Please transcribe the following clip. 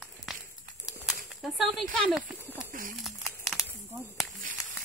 Sansão, vem cá, meu filho. Tu tá filmando. Não gosto de.